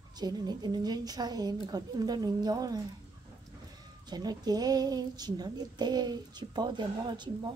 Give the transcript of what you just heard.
Chỉ nên thì nên sai nó còn em đó nó nhỏ này chỉ nó chế chỉ nó đi tê chỉ bao tiền mò chỉ mò.